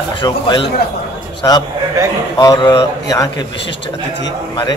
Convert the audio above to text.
अशोक गोयल साहब और यहाँ के विशिष्ट अतिथि हमारे।